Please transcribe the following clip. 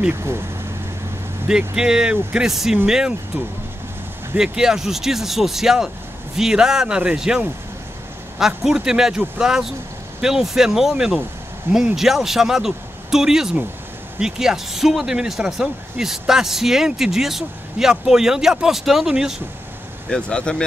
De que o crescimento, de que a justiça social virá na região a curto e médio prazo pelo fenômeno mundial chamado turismo, e que a sua administração está ciente disso e apoiando e apostando nisso. Exatamente.